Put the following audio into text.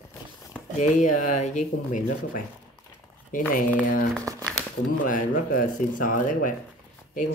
Giấy cũng mịn đó các bạn. Giấy này cũng là rất là xịn sò đấy các bạn. Giấy.